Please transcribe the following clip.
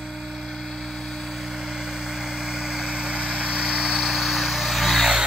(no speech)